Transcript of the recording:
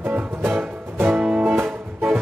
(no speech)